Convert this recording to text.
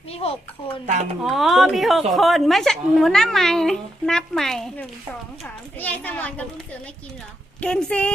มีหกคน ตำ อ๋อ มีหกคน ไม่ใช่ หนูนับใหม่ นับใหม่ หนึ่งสองสามสี่ ยายสมอนกับลุงเสือไม่กินเหรอ กินสิ